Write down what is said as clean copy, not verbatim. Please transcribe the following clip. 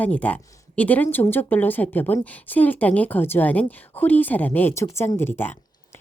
이다. 이들은 종족별로 살펴본 세일 땅에 거주하는 호리 사람의 족장들이다.